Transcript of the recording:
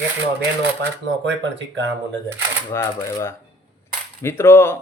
એકનો, બેનો, પાંચનો, કોઈ પણ સિક્કા આમ નજર કરે. વાહ ભાઈ વાહ. મિત્રો.